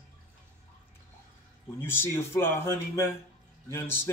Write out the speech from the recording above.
When you see a fly honey, man, you understand?